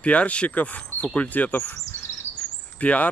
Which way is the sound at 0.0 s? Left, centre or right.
Left.